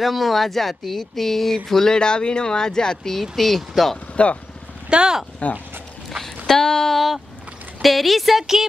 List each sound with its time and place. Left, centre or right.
0.0 s speech: centre
2.0 s speech: left
3.1 s speech: centre
4.8 s speech: right
5.4 s speech: left
6.2 s a sound: centre
6.9 s speech: centre